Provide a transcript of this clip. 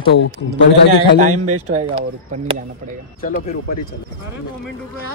तो ऊपर जाके खा ले। टाइम वेस्ट होएगा और ऊपर नहीं जाना पड़ेगा। चलो फिर ऊपर ही चलो। अरे 2 मिनट रुको यार।